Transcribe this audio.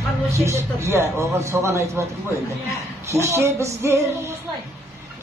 Иә, оған, соған айтып жатырмын ғой енді. Кеше біздер.